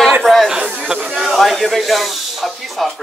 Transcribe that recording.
Friends by giving them a peace offering.